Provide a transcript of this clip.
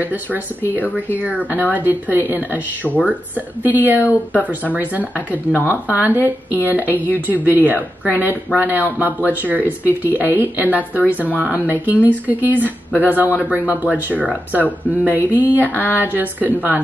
This recipe over here, I know I did put it in a shorts video, but for some reason I could not find it in a YouTube video. Granted, right now my blood sugar is 58, and that's the reason why I'm making these cookies, because I want to bring my blood sugar up. So maybe I just couldn't find